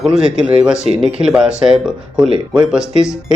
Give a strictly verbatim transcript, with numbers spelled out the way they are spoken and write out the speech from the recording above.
अकलूज येथील रहिवासी निखिल बाळासाहेब होले, वय पस्तीस, हे.